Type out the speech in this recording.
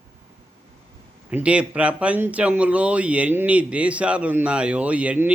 అంటే ప్రపంచంలో ఎన్ని దేశాలున్నాయో, ఎన్ని